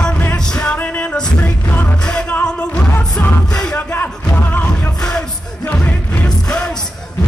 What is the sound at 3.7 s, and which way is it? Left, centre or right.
Music, left.